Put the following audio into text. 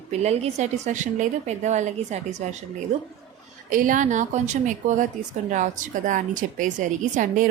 పిల్లలకి సాటిస్ఫాక్షన్ లేదు, పెద్దవాళ్ళకి సాటిస్ఫాక్షన్ లేదు. ఇలా నా కొంచెం ఎక్కువగా తీసుకొని రావచ్చు కదా అని చెప్పేసరికి సండే.